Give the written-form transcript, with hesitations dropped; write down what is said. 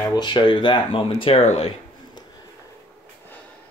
I will show you that momentarily.